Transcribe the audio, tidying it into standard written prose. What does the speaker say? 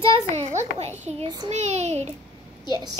Doesn't it? Look what he just made. Yes.